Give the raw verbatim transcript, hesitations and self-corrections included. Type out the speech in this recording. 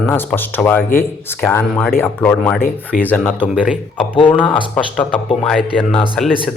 ಸ್ಪಷ್ಟವಾಗಿ ಸ್ಕ್ಯಾನ್ ಮಾಡಿ ಅಪ್ಲೋಡ್ ಮಾಡಿ ಫೀಸನ್ನು ತುಂಬಿರಿ. ಅಪೂರ್ಣ, ಅಸ್ಪಷ್ಟ, ತಪ್ಪು ಮಾಹಿತಿಯನ್ನು ಸಲ್ಲಿಸಿದ.